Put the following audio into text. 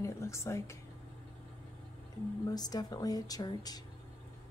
It looks like most definitely a church.